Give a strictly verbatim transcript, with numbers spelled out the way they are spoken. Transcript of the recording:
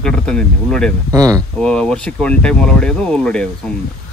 Cutter ತಂದೀನಿ ಹುಲ್ಲು ಹೊಡೆಯೋದು. ವರ್ಷಕ್ಕೆ ಒನ್ ಟೈಮ್ ಹೊಲ ಹೊಡೆಯೋದು, ಹುಲ್ಲು ಹೊಡೆಯೋದು ಸುಮ್ಮನೆ.